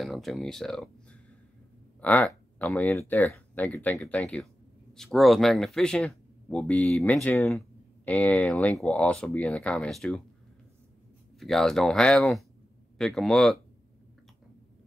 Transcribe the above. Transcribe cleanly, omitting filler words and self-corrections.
Them to me. So, all right, I'm gonna end it there. Thank you, thank you, thank you. Squirrels Magnifishing will be mentioned, and link will also be in the comments too. If you guys don't have them, pick them up.